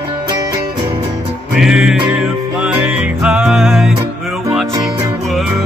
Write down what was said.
We're flying high, we're watching the world.